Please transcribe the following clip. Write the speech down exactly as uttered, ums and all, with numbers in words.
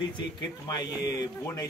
Condiții cât mai bune.